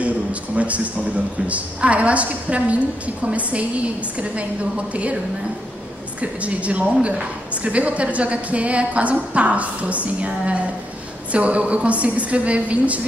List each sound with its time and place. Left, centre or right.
0.0 s a woman's voice: right
6.4 s a woman's voice: right